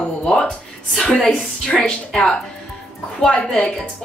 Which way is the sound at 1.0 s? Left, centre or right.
Centre.